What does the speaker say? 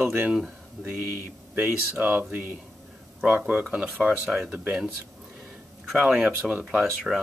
Filled in the base of the rockwork on the far side of the bents, troweling up some of the plaster